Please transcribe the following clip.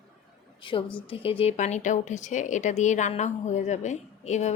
সবজি থেকে যে পানিটা উঠেছে এটা দিয়ে রান্না হয়ে যাবে। এভাবে।